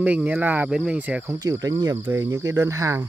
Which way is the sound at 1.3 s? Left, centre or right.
Right.